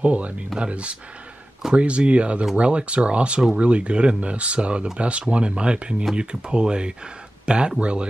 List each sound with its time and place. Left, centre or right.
0.0 s speech: right